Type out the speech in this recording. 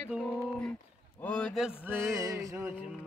O desejo de.